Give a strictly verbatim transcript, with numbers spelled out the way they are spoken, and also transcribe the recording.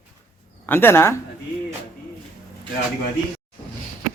అంతేనా? అది అది అది అది.